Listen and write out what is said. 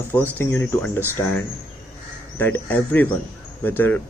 The first thing you need to understand that everyone, whether